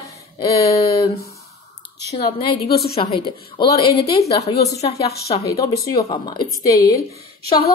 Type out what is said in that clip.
Kişinin adı nə idi? Yusuf Şah idi. Onlar eyni deyildilər axı. Yusuf Şah yaxşı şah idi, o birisi yox amma. 3 deyil. Şahlar.